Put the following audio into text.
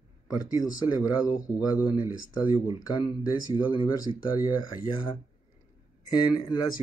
Partido celebrado, jugado en el Estadio Volcán de Ciudad Universitaria, allá en la ciudad.